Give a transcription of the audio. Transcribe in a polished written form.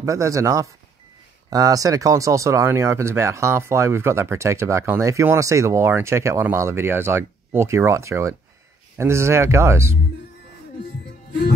But there's enough. Center console sort of only opens about halfway. We've got that protector back on there. If you want to see the wiring, check out one of my other videos. I walk you right through it. And this is how it goes.